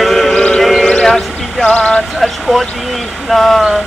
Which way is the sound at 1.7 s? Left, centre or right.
Left.